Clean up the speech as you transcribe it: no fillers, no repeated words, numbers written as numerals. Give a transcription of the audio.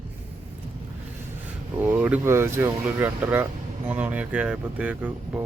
ഓടി പതിച്ച് നമ്മളൊരു 2:30-3 മണിയൊക്കെ ആയപ്പോഴത്തേക്ക്.